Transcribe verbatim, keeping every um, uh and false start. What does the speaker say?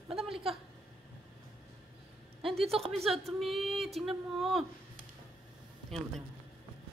Madam, halika. Nandito kami sa Atumi. Tingnan mo. Tingnan mo, tingnan mo.